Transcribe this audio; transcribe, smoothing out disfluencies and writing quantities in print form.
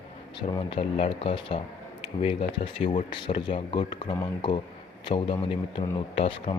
सर्वांचा लाडका असा वेगाचा शेवट सर्जा गट क्रमांक 14मध्ये मित्रांनो तास क्रमांक.